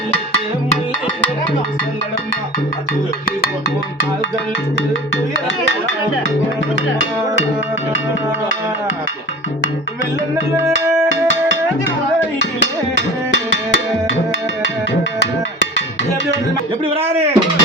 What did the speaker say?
மல்லிகைப்பூ சல்லடமா தூக்கி வைப்போம் கால்களுக்கு துயரம். வெள்ள நல்ல எப்படி வராரு?